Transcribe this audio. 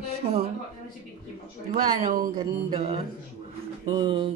So, diba ano, ganda. Oh.